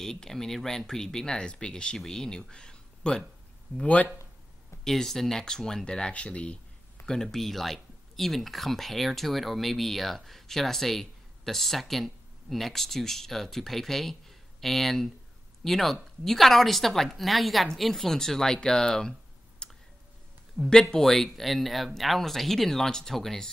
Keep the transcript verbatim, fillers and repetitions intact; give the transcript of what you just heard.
I mean, it ran pretty big, not as big as Shiba Inu, but what is the next one that actually going to be like even compared to it, or maybe uh, should I say the second next to uh, to Pepe? And you know, you got all this stuff like now you got influencers like uh, BitBoy, and uh, I don't want to say he didn't launch a token. His